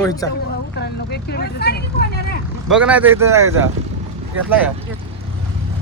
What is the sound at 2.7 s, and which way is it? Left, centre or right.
Speech, centre.